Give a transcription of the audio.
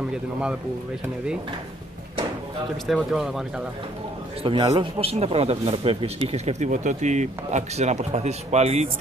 Για την ομάδα που έχει ανεβεί και πιστεύω ότι όλα θα πάνε καλά. Στο μυαλό σου πώς είναι τα πράγματα από την ώρα που έφυγες; Είχες σκεφτεί ποτέ ότι άξιζε να προσπαθήσεις πάλι;